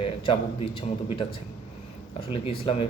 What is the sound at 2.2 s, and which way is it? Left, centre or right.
Speech, centre.